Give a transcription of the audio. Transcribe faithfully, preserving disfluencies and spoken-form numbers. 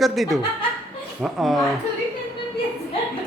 કરી દીધું. હા.